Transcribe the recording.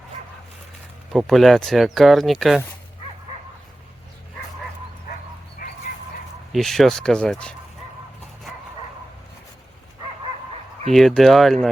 Популяція карніка. І що сказати? Ідеальна.